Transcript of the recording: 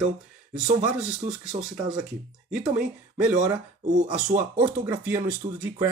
Então, são vários estudos que são citados aqui. E também melhora a sua ortografia no estudo de